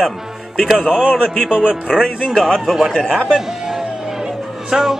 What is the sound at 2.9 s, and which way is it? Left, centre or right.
Speech, left.